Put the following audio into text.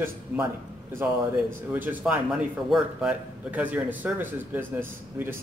Just money is all it is, which is fine, money for work, but because you're in a services business, we decided.